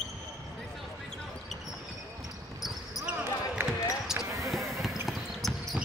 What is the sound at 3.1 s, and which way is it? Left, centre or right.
Basketball bounce, right.